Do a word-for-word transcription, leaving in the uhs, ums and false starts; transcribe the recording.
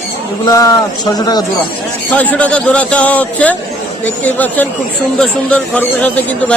এগুলা ছয়শো টাকা জোড়া। ছয়শো টাকা জোড়া চাওয়া হচ্ছে। দেখতেই পাচ্ছেন, খুব সুন্দর সুন্দর খরগোশ আছে কিন্তু।